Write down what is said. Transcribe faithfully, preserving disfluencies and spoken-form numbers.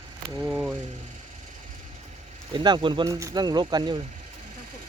โอ้ย เห็นตั้งปุ่นเพิ่นตั้งลกกันอยู่ ทั้งพุ่น